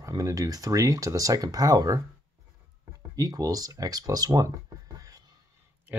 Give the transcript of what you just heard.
I'm going to do 3 to the second power equals x plus 1. And